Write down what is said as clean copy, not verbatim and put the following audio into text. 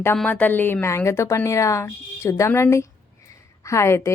అమ్మ తల్లి, మ్యాంగోతో పన్నీరా? చూద్దాం రండి. హాయ్ అయితే.